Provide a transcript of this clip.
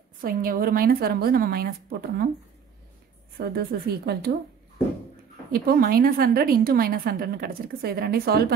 So இங்கே ஒரு minus வரும்போது நம்ம மைனஸ் போட்டுடணும். So this is equal to, இப்போது -100 இன்ட்டு -100ன்னு கிடச்சிருக்கு. ஸோ இது ரெண்டையும் சால்வ்.